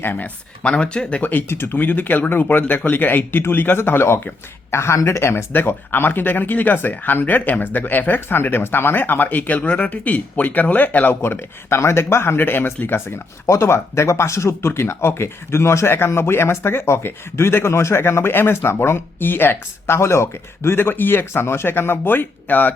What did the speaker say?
MS মানে হচ্ছে দেখো 82। তুমি যদি ক্যালকুলেটর উপরে দেখো লিখে 82 লেখা আছে, তাহলে ওকে। 100 MS, দেখো আমার কিন্তু এখানে কি লেখা আছে? 100 MS। দেখো FX 100 MS, তার মানে আমার এই ক্যালকুলেটরটি কি পরীক্ষার হলে অ্যালাউ করবে। তার মানে দেখবা 100 MS লেখা আছে কিনা, অথবা দেখবা 570 কিনা, ওকে। যদি 991 MS থাকে, ওকে। যদি দেখো 991 MS না বরং EX, তাহলে ওকে। যদি দেখো EX না, 991।